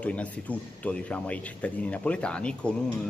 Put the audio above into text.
Innanzitutto, diciamo, ai cittadini napoletani con un